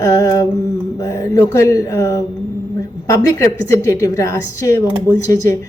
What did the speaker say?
Local public রিপ্রেজেন্টেটিভরা আসছে এবং বলছে যে।